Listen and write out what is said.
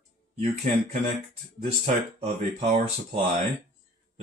You can connect this type of a power supply.